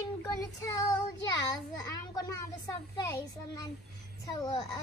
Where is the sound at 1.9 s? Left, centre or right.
Centre.